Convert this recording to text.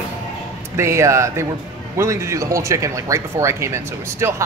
They were willing to do the whole chicken like right before I came in, so it was still hot.